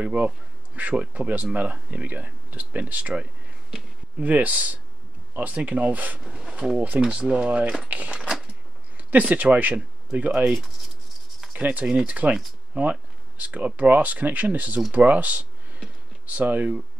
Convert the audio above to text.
Well. I'm sure it probably doesn't matter. Here we go. Just bend it straight. This I was thinking of for things like this situation. We've got a connector you need to clean. Alright, it's got a brass connection. This is all brass. So